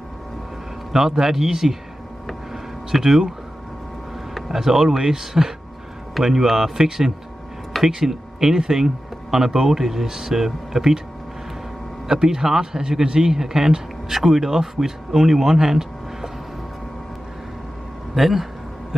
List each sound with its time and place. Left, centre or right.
0.9 s speech: centre
2.5 s a sound: centre
4.5 s speech: centre
12.1 s speech: centre
18.1 s speech: centre